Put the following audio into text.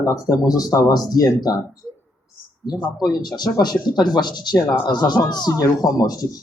Lat temu została zdjęta. Nie mam pojęcia. Trzeba się pytać właściciela, a zarządcy nieruchomości.